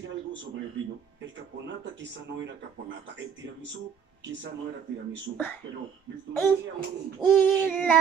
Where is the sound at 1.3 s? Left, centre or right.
Right.